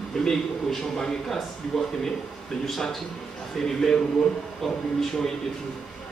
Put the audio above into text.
Ba léegi opposition baa ngi kaas di wax que ne dañu sàcc affaire yi, leerul woon, ordre de mission yi et tout.